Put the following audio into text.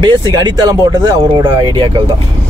பேசிக் அடித்தளம் போட்டது அவரோட ஐடியாக்கள் தான்.